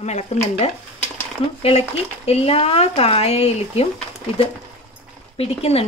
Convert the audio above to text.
ഇളക്കുന്നുണ്ട്. ഇളക്കി എല്ലാ കായയിലേക്കും ഇത് പിടിക്കുന്നുണ്ട്.